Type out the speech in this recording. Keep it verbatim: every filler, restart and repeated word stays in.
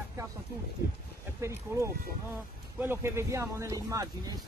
A casa tutti, è pericoloso, no? Quello che vediamo nelle immagini.